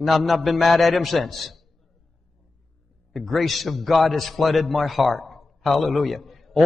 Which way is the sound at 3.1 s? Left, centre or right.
Centre.